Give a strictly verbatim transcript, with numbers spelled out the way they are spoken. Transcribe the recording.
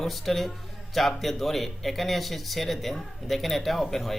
মাউসটারে চাপ দিয়ে ধরে এখানে এসে ছেড়ে দেন, দেখেন এটা ওপেন হয়ে।